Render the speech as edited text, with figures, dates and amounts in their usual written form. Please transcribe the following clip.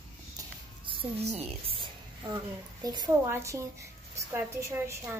So yes, thanks for watching. Subscribe to our channel.